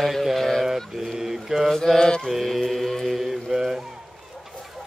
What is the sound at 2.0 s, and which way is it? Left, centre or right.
Mantra, left.